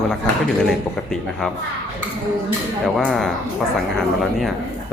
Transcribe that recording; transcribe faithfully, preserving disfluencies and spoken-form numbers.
ราคาก็อยู่ใน rate ปกตินะครับ แต่ว่าพอสั่งอาหารมาแล้วเนี่ย